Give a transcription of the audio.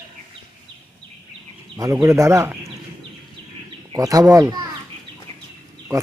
ভালো করে দাঁড়া, কথা বল।